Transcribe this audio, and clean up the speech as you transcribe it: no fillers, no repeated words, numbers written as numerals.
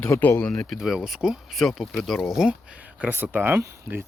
Підготовлений під вивозку, все попри дорогу. Красота. Дивіться.